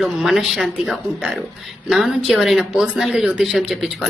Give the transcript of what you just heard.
మనశ్శాంతిగా ఉంటారు. నా నుంచి ఎవరైనా పర్సనల్గా జ్యోతిష్యం చెప్పించుకోవాలి.